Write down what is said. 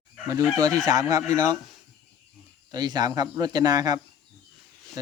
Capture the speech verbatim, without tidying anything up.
มาดูตัวที่สามครับพี่น้อง ตัวที่สามครับรจนาครับ